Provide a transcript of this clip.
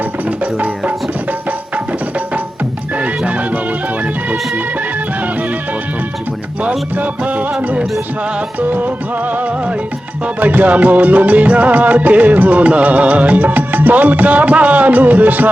ভিড় ধরে আছে। এই জামাইবাবু তো অনেক খুশি। আমার এই প্রথম জীবনে ফার্স্ট মলকা নৌকাতে চলে বানুর আসছি। সাত ভাই, অবাজ্ঞা মনু মিয়ার কেহ নাই। মলকা বানুর।